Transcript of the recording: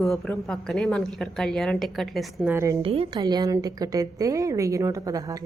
గోపురం పక్కనే మనకి ఇక్కడ కళ్యాణం టికెట్లు ఇస్తున్నారండి. కళ్యాణం టికెట్ అయితే 1116.